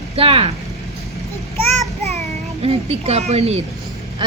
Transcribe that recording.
Tikka tikka paneer.